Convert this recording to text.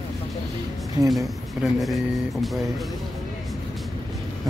Ini ada brand dari Obey.